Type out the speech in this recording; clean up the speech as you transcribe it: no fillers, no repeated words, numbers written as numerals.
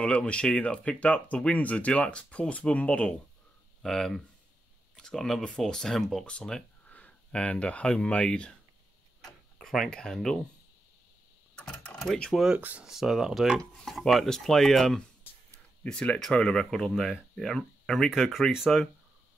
A little machine that I've picked up, the Windsor Deluxe Portable Model. It's got a number 4 soundbox on it and a homemade crank handle, which works, so that'll do. Right, let's play this Electrola record on there. Enrico Caruso.